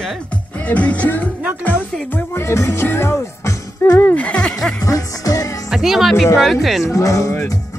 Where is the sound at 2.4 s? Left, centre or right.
Left.